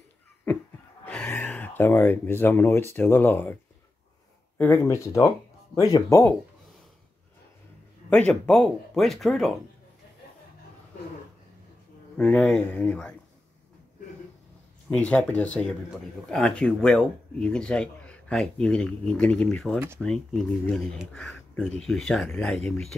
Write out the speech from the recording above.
Don't worry, Miss Ominoid's still alive. What do you reckon, Mr. Dog? Where's your ball? Where's your ball? Where's Crouton? Yeah, anyway. He's happy to see everybody. Look, aren't you well? You can say, hey, you're gonna give me five? Eh? You're gonna say, look, you started late, then we.